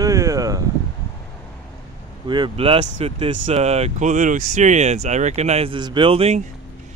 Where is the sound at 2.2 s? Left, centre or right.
Centre.